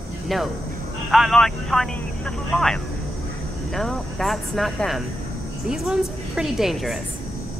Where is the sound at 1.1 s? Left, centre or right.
Centre.